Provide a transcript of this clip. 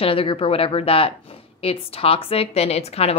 of the group or whatever that it's toxic, then it's kind of